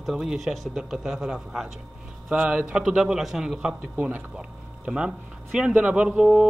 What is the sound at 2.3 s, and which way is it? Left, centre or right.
Speech, right.